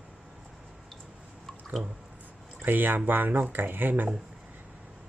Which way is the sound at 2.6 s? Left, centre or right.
Right.